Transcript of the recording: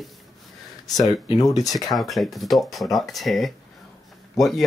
So in order to calculate the dot product here, what you